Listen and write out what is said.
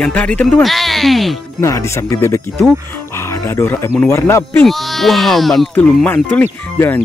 Yang tadi teman-teman. Nah, di samping bebek itu ada Doraemon warna pink. Wow, mantul-mantul nih.